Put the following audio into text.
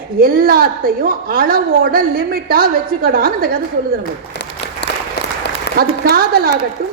எல்லாத்தையும் அளவோட லிமிட்டா வச்சுக்கடான்னு இந்த கதை சொல்லுது நமக்கு. அது காதலாகட்டும்.